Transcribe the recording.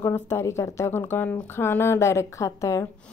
कौन अफ्तारी करता है, कौन कौन खाना डायरेक्ट खाता है।